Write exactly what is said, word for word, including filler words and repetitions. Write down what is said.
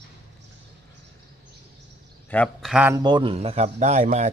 ครับคานบนนะครับได้มา